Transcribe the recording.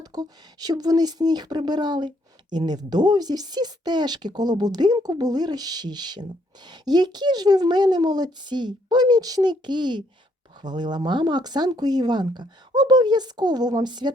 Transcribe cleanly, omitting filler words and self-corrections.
Щоб вони сніг прибирали. І невдовзі всі стежки коло будинку були розчищено. Які ж ви в мене молодці, помічники, похвалила мама Оксанку і Іванка. Обов'язково вам.